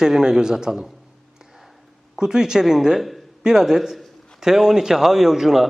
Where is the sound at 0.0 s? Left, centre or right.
Centre.